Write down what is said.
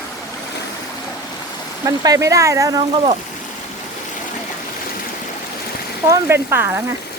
มันไปไม่ได้แล้วน้องก็บอก เพราะมันเป็นป่าแล้วไง